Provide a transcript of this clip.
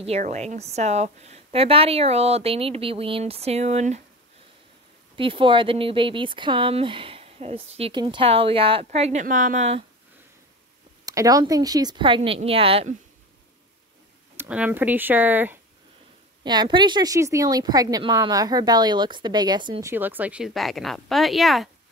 Yearlings. So they're about a year old. They need to be weaned soon before the new babies come. As you can tell, we got pregnant mama. I don't think she's pregnant yet. And I'm pretty sure she's the only pregnant mama. Her belly looks the biggest and she looks like she's backing up. But yeah.